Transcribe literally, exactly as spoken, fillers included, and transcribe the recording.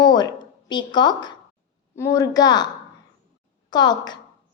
More, peacock. मुर्गा, Kock.